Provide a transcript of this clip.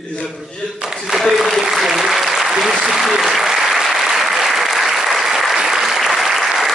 Les applaudir. C'était pas évident pour eux de.